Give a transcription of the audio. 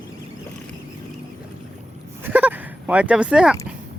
Macam besar.